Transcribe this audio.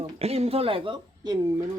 อิ่มเท่าไหร่ก็กินไม่รู้